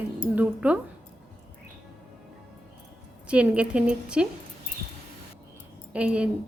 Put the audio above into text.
দুটো চেন গেঁথে নিচ্ছি। এই।